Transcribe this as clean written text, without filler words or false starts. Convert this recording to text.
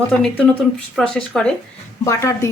তো নিত্য নতুন প্রসেস করে, বাটার দিয়ে।